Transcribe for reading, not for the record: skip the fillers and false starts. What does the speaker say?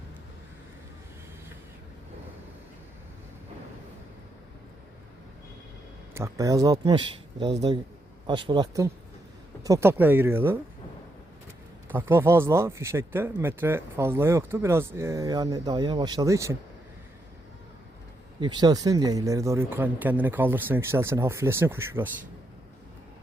Taklayı azaltmış. Biraz da aş bıraktım. Çok taklaya giriyordu. Takla fazla fişekte. Metre fazla yoktu. Biraz yani daha yeni başladığı için yükselsin diye ileri doğru kendini kaldırsın, yükselsin, hafiflesin kuş biraz.